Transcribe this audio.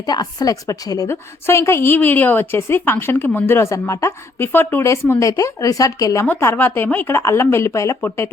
అయితే అస్సలు ఎక్స్పెక్ట్ చేయలేదు. సో ఇంకా ఈ వీడియో వచ్చేసి ఫంక్షన్కి ముందు రోజు అనమాట. బిఫోర్ 2 డేస్ ముందైతే రిసార్ట్కి వెళ్ళాము. తర్వాత ఏమో ఇక్కడ అల్లం వెల్లిపాయల పొట్టు అయితే.